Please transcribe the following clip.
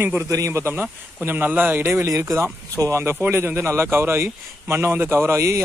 பொறுத்த வரைக்கும் பார்த்தோம்னா கொஞ்சம் நல்லா இடைவெளி இருக்குதான். ஸோ அந்த ஃபோலியேஜ் வந்து நல்லா கவர் ஆகி மண்ணை வந்து கவர் ஆகி.